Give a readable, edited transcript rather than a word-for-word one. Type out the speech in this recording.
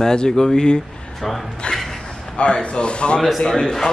Magic over here. Trying. All right, so how long did it take you?